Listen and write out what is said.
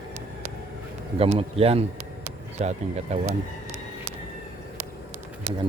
Gamot yan sa ating katawan. Maganda.